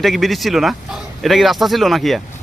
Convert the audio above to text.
এটা কি ব্রিজ ছিল না? এটা কি রাস্তা ছিল নাকি?